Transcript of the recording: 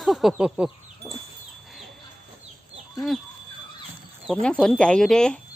ผมยังสนใจอยู่เด้